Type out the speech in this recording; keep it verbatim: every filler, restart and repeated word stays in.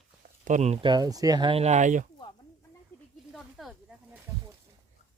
ต้นก็เสียหายหลายอยู่ หัวมันมันยังสิได้กินดนเติบอยู่นะคะเนี่ยจะหด